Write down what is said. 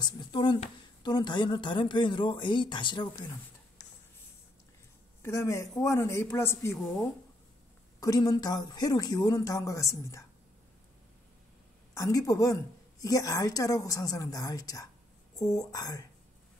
같습니다. 또는 다른 표현으로 A-라고 표현합니다. 그 다음에 OR는 A 플러스 B고 그림은 다 회로 기호는 다음과 같습니다. 암기법은 이게 R자라고 상상합니다. R자. OR.